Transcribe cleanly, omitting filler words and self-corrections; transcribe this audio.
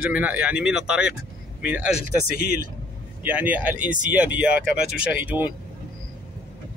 من الطريق من أجل تسهيل يعني الانسيابية كما تشاهدون.